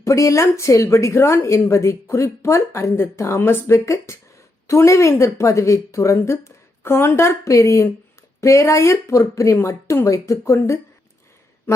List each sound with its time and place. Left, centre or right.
0.0 s a woman's voice: left